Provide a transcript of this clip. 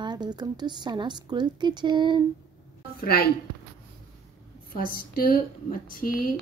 Welcome to Sana School Kitchen. Fry first मच्छी।